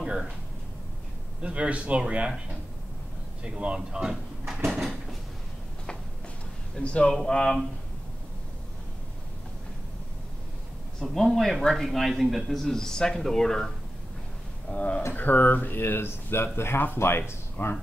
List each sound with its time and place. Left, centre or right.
0.0 s a sound: centre
1.4 s a man's voice: right
4.6 s cupboard open or close: centre
6.8 s a man's voice: left
11.0 s a man's voice: centre
14.7 s speech: left